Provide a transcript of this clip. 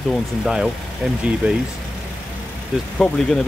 Taunton Dale, MGBs. There's probably going to